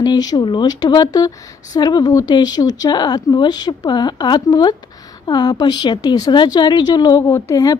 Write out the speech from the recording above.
लोष्टवत् सर्वभूतेषु च आत्मवत् पश्यति। सदाचारी जो लोग होते हैं।